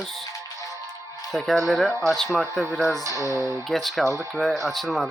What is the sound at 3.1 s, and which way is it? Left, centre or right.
Speech, left.